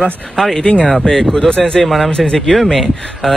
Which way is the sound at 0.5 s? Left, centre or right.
Left.